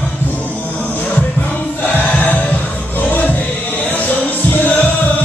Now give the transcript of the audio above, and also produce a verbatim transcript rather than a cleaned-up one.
I'm cool, I'm fine. Go ahead, show me some love.